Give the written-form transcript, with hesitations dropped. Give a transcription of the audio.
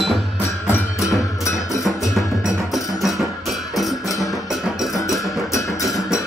(no speech)